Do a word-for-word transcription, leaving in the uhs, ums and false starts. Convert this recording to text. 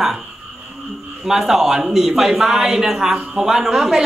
มาสอนหนีไฟไหม้นะคะ เพราะว่าน้อง เอาไป